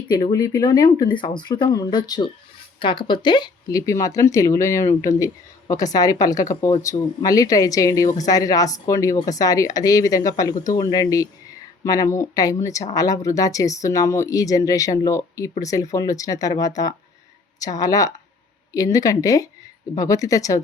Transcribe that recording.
తెలుగు లిపిలోనే ఉంటుంది. సంస్కృతం ఉండొచ్చు, కాకపోతే లిపి మాత్రం తెలుగులోనే ఉంటుంది. ఒకసారి పలకకపోవచ్చు, మళ్ళీ ట్రై చేయండి, ఒకసారి రాసుకోండి, ఒకసారి అదే విధంగా పలుకుతూ ఉండండి. మనము టైంను చాలా వృధా చేస్తున్నాము ఈ జనరేషన్లో. ఇప్పుడు సెల్ ఫోన్లు వచ్చిన తర్వాత చాలా. ఎందుకంటే భగవద్గీత.